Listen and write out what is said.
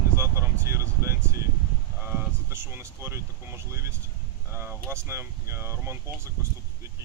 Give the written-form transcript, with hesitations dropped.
Організаторам цієї резиденції за те, що вони створюють таку можливість. Власне, Роман Повзик, ось тут, який.